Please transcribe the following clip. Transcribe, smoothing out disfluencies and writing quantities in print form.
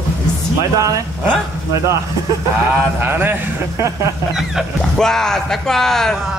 Mas dá, né? Hã? Mas dá. Ah, dá, né? Tá quase, tá quase.